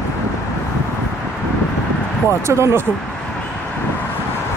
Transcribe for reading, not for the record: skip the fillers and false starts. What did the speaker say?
哇，这栋楼。